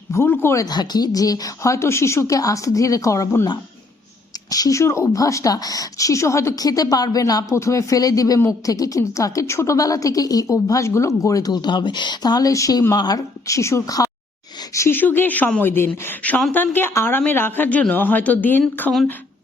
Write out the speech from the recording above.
ভুল করে থাকি যে হয়তো শিশুকে আস্তে ধীরে করাবো না। শিশুর অভ্যাসটা, শিশু হয়তো খেতে পারবে না, প্রথমে ফেলে দিবে মুখ থেকে, কিন্তু তাকে ছোটবেলা থেকে এই অভ্যাসগুলো গড়ে তুলতে হবে। তাহলে সেই মার শিশুর খাওয়া। শিশুকে সময় দিন। সন্তানকে আরামে রাখার জন্য হয়তো দিনক্ষণ।